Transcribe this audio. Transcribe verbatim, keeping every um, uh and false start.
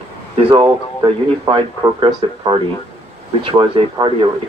Dissolved the Unified Progressive Party, which was a party of.